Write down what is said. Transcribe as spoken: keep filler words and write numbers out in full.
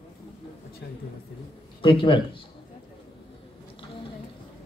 Thank you very much.